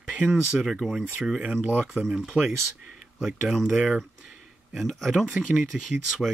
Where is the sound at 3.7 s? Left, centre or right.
Centre.